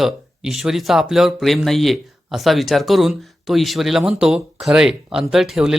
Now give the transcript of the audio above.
ईश्वरीचा आपल्यावर प्रेम नाहीये असा विचार करून तो ईश्वरीला म्हणतो, खरंय, अंतर ठेवलेलं.